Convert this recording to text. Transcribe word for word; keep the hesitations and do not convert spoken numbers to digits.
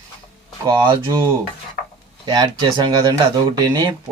కాజు add చేసాం కదండి, అదొకటిని.